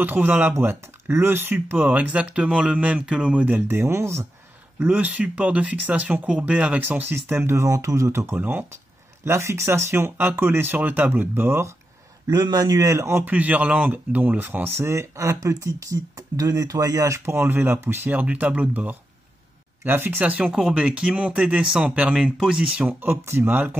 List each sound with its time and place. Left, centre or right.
0.0 s speech: right
3.7 s speech: right
4.7 s speech: right
6.8 s speech: right
7.6 s speech: right
9.2 s speech: right
12.3 s a man's voice: right
12.9 s speech: right
13.2 s speech: right
18.2 s speech: right
20.5 s speech: centre
22.8 s speech: right
23.2 s speech: right
23.5 s speech: right